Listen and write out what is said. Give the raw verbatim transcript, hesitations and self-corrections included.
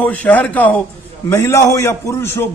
हो, शहर का हो, महिला हो या पुरुष हो।